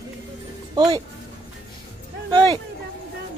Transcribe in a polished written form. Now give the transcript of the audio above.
Uy! Uy!